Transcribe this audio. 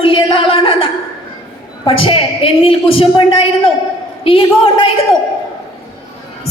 മൂല്യമുള്ള ആളാണെന്ന്. പക്ഷേ എന്നിൽ കുശുമ്പുണ്ടായിരുന്നു, ഈഗോ ഉണ്ടായിരുന്നു.